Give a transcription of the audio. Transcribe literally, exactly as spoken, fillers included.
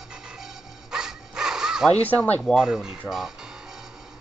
Why do you sound like water when you drop?